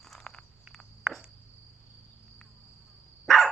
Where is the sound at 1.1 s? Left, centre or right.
Right.